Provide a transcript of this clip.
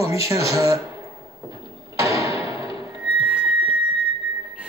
Mi się, że.